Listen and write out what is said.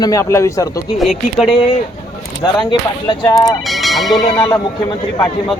मी आपला विचारतो की एकीकडे जरांगे पाटलाच्या आंदोलनाला मुख्यमंत्री पाठिंबा.